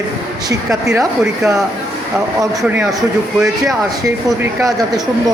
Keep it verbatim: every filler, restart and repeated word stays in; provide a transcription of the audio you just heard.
শিক্ষার্থীরা পরীক্ষা আহ, অংশ নেওয়ার সুযোগ হয়েছে। আর সেই পরীক্ষা যাতে সুন্দর।